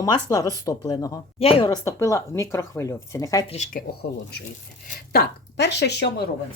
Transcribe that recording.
Масла розтопленого. Я його розтопила в мікрохвильовці, нехай трішки охолоджується. Так, перше, що ми робимо?